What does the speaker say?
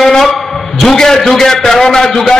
যুগে যুগে প্ৰেৰণা যোগাই।